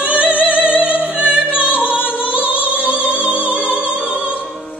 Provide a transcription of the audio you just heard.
Ever go alone.